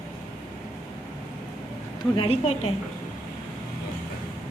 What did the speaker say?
তোমার গাড়ি কয়টায়?